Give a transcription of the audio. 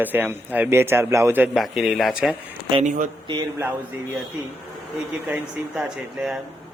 જશે એમ. હવે બે ચાર બ્લાઉઝ જ બાકી રહેલા છે. એની હો 13 બ્લાઉઝ જેવી હતી, એક એક કરીને સીવતા છે એટલે.